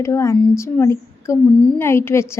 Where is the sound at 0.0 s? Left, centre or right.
Centre.